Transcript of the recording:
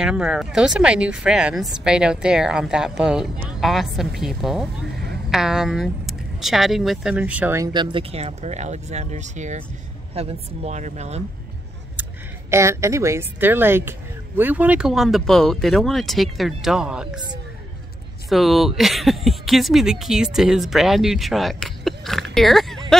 Camera. Those are my new friends right out there on that boat. Awesome people. Chatting with them and showing them the camper. Alexander's here having some watermelon. And anyways, they're like, we want to go on the boat. They don't want to take their dogs. So he gives me the keys to his brand new truck. Here.